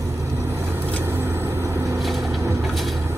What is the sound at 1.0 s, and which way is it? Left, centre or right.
Vehicle, right.